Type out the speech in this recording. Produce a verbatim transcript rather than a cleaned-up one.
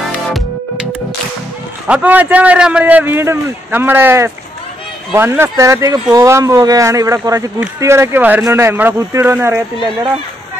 അപ്പൊ മച്ചാൻ നമ്മൾ വീണ്ടും നമ്മുടെ വന്ന സ്ഥലത്തേക്ക് പോകാൻ പോവുകയാണ്. ഇവിടെ കുറച്ച് കുട്ടികളൊക്കെ വരുന്നുണ്ട്. നമ്മളെ കുട്ടികളൊന്നും അറിയത്തില്ല അല്ലേടാ.